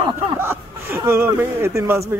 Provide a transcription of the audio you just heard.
No, make 18 months.